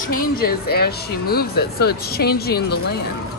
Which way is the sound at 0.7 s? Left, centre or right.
Left.